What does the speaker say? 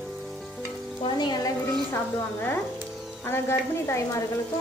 குழந்தைங்க எல்லாம் விரும்பி சாப்பிடுவாங்க. ஆனால் கர்ப்பிணி தாய்மார்களுக்கும்.